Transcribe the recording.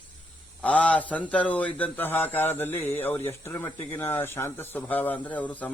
ಆ ಸಂತರು ಇದ್ದಂತಹ ಕಾಲದಲ್ಲಿ ಅವರು ಎಷ್ಟರ ಮಟ್ಟಿಗಿನ ಶಾಂತ ಸ್ವಭಾವ ಅಂದ್ರೆ ಅವರು.